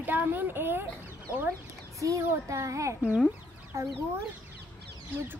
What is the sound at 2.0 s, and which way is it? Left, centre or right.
A child's voice, right.